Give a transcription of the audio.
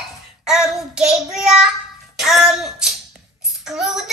Gabriel, screw.